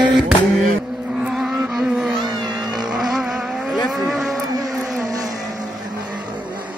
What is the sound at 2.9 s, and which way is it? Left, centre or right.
Vehicle, centre.